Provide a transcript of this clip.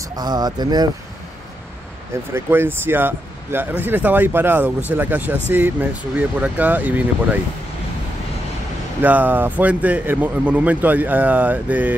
A tener en frecuencia. Recién estaba ahí parado, crucé la calle así, me subí por acá y vine por ahí. La fuente, el monumento de